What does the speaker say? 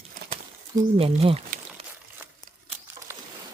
อู้แน่นแฮง